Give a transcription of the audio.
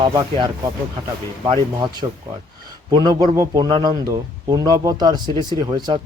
বাবাকে আর কত খাটাবি, বাড়ি মহোৎসব কর। পূর্ণব্রহ্ম পূর্ণানন্দ পূর্ণ অবতার শ্রী শ্রী হরিচাঁদ।